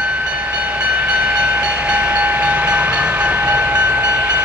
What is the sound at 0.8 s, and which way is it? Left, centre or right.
Train, centre.